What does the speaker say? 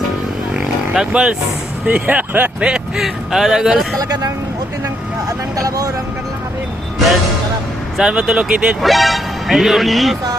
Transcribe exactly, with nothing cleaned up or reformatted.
Tagbals. Ah, Tagbals. Sarap talaga ng utin ng, uh, ng kalabaw ng kanilang karim. Yan. Sarap. Saan mo ito located? Idol. Sa